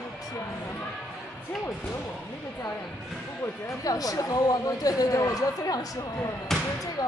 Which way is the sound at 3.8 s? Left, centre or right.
Left.